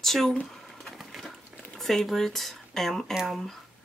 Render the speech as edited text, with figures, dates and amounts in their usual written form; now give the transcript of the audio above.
Two favorite MM.